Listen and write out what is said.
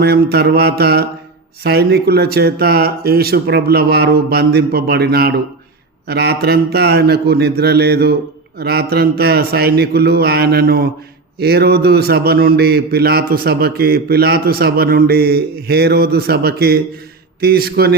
సమయం తర్వాత సైనికుల చేత యేసుప్రభుల వారు బంధింపబడినాడు. రాత్రంతా ఆయనకు నిద్ర లేదు. రాత్రంతా సైనికులు ఆయనను హేరోదు సభ నుండి పిలాతు సభకి, పిలాతు సభ నుండి హేరోదు సభకి తీసుకొని.